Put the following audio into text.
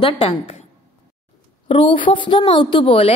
The tongue. Roof of the mouth പോലെ.